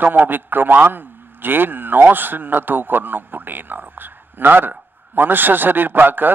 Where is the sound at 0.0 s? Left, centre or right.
Right.